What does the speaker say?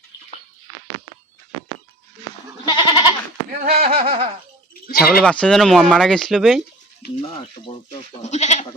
ছাগলের বাচ্চা যেন মারা গেছিল বে। না, একটা বড়।